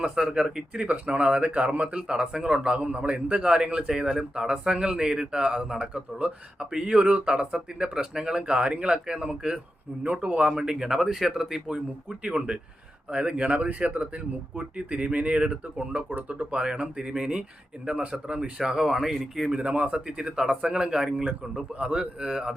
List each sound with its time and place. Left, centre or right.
0.2 s speech: centre
0.9 s speech: right
3.3 s speech: right
5.8 s speech: right
6.6 s speech: centre
6.9 s speech: right
10.0 s speech: right; by 11.6 s centre
12.2 s speech: right
18.9 s speech: centre
19.5 s speech: right